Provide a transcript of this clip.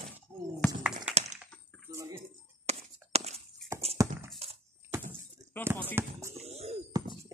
12-14.